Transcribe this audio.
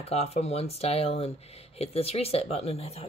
Off from one style and hit this reset button, and I thought,